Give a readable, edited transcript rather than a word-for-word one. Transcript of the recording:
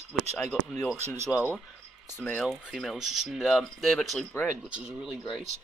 which I got from the auction as well. It's the male, female is just, they've actually bred, which is really great.